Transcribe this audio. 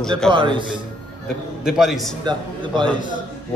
De Paris. De Paris. Да, de Paris.